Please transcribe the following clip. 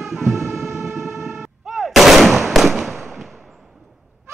(no speech)